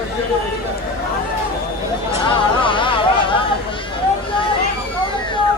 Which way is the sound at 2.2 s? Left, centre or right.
Centre.